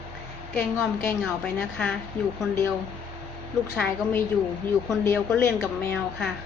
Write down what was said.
แก้ง่อมแก้เหงาไปนะคะ อยู่คนเดียว ลูกชายก็ไม่อยู่ อยู่คนเดียวก็เล่นกับแมวค่ะ